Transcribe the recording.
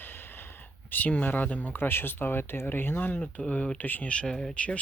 Всім ми радимо краще ставити оригінальну, точніше.